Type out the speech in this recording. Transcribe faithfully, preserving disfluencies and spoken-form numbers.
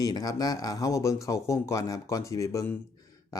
นี่นะครับนะอ่าเฮามาเบิ่งเค้าโครงก่อนนะครับก่อนที่ไปเบิ่ง